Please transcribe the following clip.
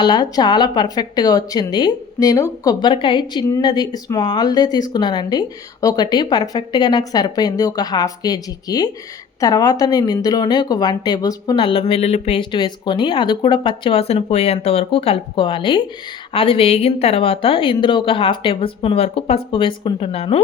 అలా చాలా పర్ఫెక్ట్గా వచ్చింది. నేను కొబ్బరికాయ చిన్నది స్మాల్దే తీసుకున్నానండి. ఒకటి పర్ఫెక్ట్గా నాకు సరిపోయింది ఒక హాఫ్ కేజీకి. తర్వాత నేను ఇందులోనే ఒక 1 టేబుల్ స్పూన్ అల్లం వెల్లుల్లి పేస్ట్ వేసుకొని అది కూడా పచ్చివాసన పోయేంత వరకు కలుపుకోవాలి. అది వేగిన తర్వాత ఇందులో ఒక half table spoon వరకు పసుపు వేసుకుంటున్నాను.